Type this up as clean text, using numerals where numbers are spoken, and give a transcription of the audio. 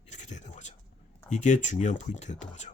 이렇게 되는 거죠. 이게 중요한 포인트였던 거죠.